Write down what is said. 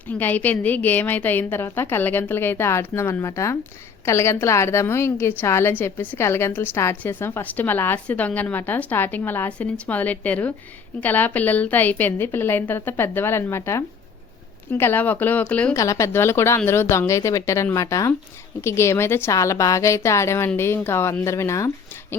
ఇంకా అయిపోయింది గేమ్ అయితే. అయిన తర్వాత కళ్ళగంతలకి అయితే ఆడుతున్నాం అనమాట. కళ్ళగంతలు ఆడదాము ఇంక చాలని చెప్పేసి కళ్ళగంతలు స్టార్ట్ చేసాం. ఫస్ట్ మా లాస్య దొంగ అనమాట. స్టార్టింగ్ మా లాస్య నుంచి మొదలెట్టారు. ఇంకా అలా పిల్లలతో అయిపోయింది. పిల్లలు అయిన తర్వాత పెద్దవాళ్ళు అనమాట. ఇంకా అలా ఒకరు ఒకరు ఇంకా అలా పెద్దవాళ్ళు కూడా అందరూ దొంగ అయితే పెట్టారనమాట. ఇంక గేమ్ అయితే చాలా బాగా అయితే ఆడామండి. ఇంకా అందరు వినా.